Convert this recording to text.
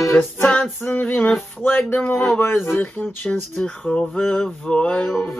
וועסט טאנצן ווי מען פלעגט אמאל ביי זיך אין טשענסטעכאווע וואויל.